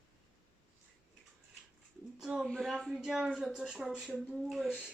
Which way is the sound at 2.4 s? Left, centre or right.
Centre.